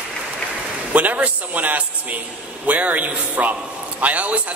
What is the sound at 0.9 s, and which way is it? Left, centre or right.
A man's voice, right.